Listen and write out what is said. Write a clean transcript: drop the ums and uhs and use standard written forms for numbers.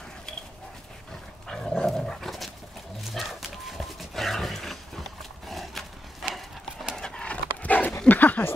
Basta.